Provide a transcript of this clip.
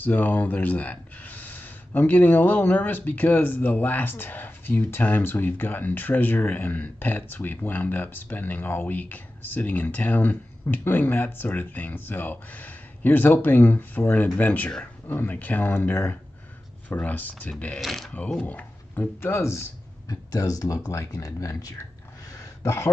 So there's that. I'm getting a little nervous because the last few times we've gotten treasure and pets, we've wound up spending all week sitting in town doing that sort of thing. So here's hoping for an adventure on the calendar for us today. Oh, it does look like an adventure. The